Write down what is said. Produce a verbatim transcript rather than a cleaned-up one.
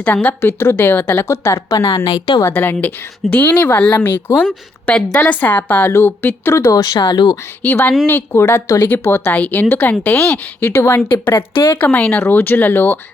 ఖచ్చితంగా పితృదేవతలకు తర్పణాన్ని అయితే వదలండి. దీనివల్ల మీకు పెద్దల శాపాలు, పితృదోషాలు ఇవన్నీ కూడా తొలగిపోతాయి. ఎందుకంటే ఇటువంటి ప్రత్యేకమైన రోజులలో.